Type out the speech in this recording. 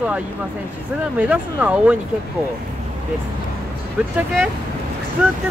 は言いませんし、それを目指すのは大いに結構です。ぶっちゃけ普通って。